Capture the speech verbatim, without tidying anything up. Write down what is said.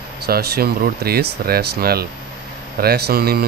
So assume root three is rational. Rational.